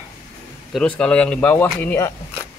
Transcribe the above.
Terus kalau yang di bawah ini, A.